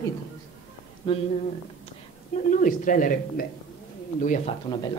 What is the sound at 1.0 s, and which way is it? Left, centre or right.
Speech, centre.